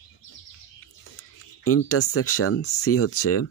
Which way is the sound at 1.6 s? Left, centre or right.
Left.